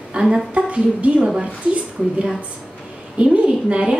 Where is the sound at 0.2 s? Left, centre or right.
Right.